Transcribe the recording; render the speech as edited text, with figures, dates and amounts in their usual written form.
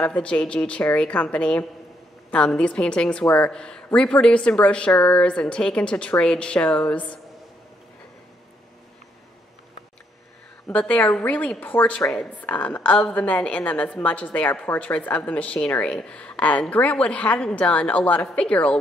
Of the J.G. Cherry Company. These paintings were reproduced in brochures and taken to trade shows. But they are really portraits of the men in them as much as they are portraits of the machinery. And Grant Wood hadn't done a lot of figural